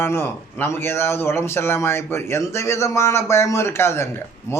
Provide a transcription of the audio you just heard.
நமக்கு ஏதாவது உடம்பு சரியில்லாமல் ஆகி, எந்த விதமான பயமும் இருக்காது அங்கே.